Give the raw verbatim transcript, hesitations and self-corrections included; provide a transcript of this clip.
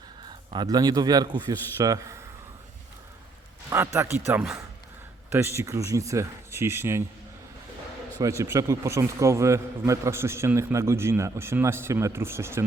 A dla niedowiarków jeszcze a taki tam teścik różnicy ciśnień. Słuchajcie, przepływ początkowy w metrach sześciennych na godzinę osiemnaście metrów sześciennych.